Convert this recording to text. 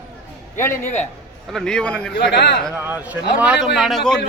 ಹೇಳಿ ನೀವೇ. ಅಲ್ಲ, ನೀವನ್ನ ಇವಾಗ ಶನಿವಾರ ನಾಳೆಗೂ.